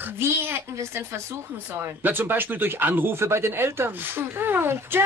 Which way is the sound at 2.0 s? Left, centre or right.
Right.